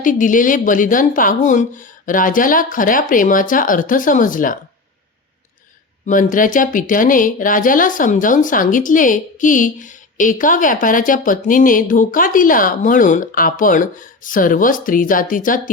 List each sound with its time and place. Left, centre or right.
0.0 s speech: left
6.1 s speech: left